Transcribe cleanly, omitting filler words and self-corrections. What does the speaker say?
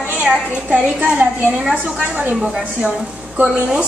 Cristaricas la tienen a su cargo la invocación. Con.